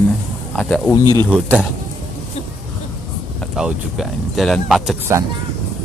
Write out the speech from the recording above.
Ada Unyil Hotel. Nggak tahu juga ini Jalan Pajeksan.